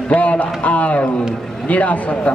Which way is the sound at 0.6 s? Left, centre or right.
Left.